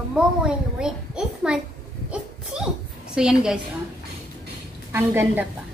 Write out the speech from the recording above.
So, yan guys, oh. Ang ganda pa.